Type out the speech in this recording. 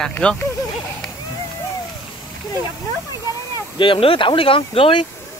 Go. Vô dòng nước tổng đi con, go đi.